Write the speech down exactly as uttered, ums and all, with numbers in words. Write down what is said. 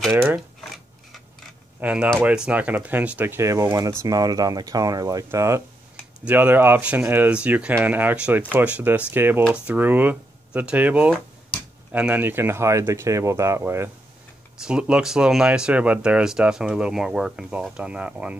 There. And that way it's not gonna pinch the cable when it's mounted on the counter like that. The other option is you can actually push this cable through the table, and then you can hide the cable that way. It looks a little nicer, but there is definitely a little more work involved on that one.